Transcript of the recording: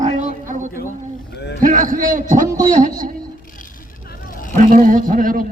많아요. 아무것도 많아요. 그러나 그게 전도의 핵심입니다. 그러므로 저는 여러분.